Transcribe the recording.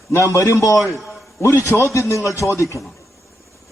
നാം വരുമ്പോൾ ഒരു ചോദ്യം നിങ്ങൾ ചോദിക്കണം.